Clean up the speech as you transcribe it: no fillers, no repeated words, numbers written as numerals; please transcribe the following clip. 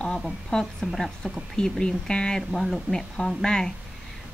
បំផុតសម្រាប់សុខភាពរាងកាយរបស់លោកអ្នកផងដែរ។